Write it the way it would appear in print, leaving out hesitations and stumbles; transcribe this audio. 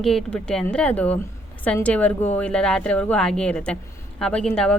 ಇಟ್ಬಿಟ್ಟೆ ಅಂದರೆ ಅದು ಸಂಜೆವರೆಗೂ ಇಲ್ಲ ರಾತ್ರಿವರೆಗೂ ಹಾಗೇ ಇರುತ್ತೆ. ಆವಾಗಿಂದ ಆವಾಗ.